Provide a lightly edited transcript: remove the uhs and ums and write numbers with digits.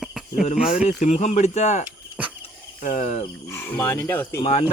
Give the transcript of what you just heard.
ഇത് ഒരുമാതിരി സിംഹം പിടിച്ച മാനിന്റെ അവസ്ഥ. മാന്റെ.